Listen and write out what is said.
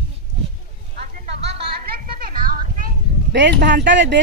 Base बांधता.